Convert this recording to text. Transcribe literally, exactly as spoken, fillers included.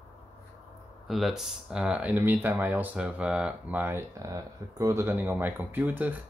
Let's, uh, in the meantime, I also have uh, my uh, code running on my computer.